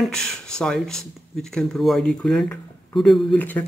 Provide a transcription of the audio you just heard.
Sites which can provide equivalent. Today we will check.